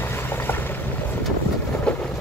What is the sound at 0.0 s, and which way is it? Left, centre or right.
Boat, left.